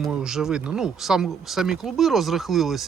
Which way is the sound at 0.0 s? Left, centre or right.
Centre.